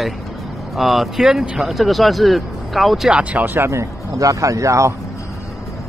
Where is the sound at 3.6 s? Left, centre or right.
Right.